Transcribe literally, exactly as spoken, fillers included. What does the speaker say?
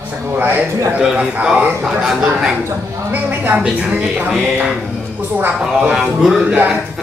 Sekolahe Dodol sitok tak tandur neng Ning ning nyambi jenenge kene. Wis ora Kalau nganggur.